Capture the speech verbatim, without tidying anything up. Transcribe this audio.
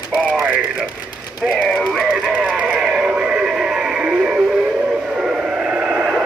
Mine forever!